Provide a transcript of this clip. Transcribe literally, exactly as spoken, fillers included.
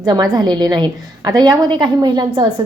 जमा झालेले नाहीत. आता यामध्ये काही महिलांचं असं